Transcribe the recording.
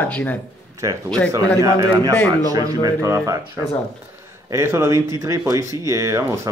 Certo, questa cioè quella di quando eri è la mia faccia, bello, quando ci metto la faccia. Esatto. E sono 23 poesie, sta.